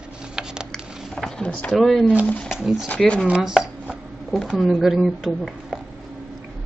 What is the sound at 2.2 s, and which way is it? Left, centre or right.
Speech, centre.